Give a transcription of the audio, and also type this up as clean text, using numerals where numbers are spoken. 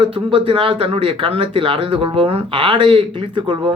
துன்பத்தினால் தன்னுடைய கன்னத்தில் அறைந்து கொள்பவனும் ஆடையை கிழித்துக் கொள்பவனும்.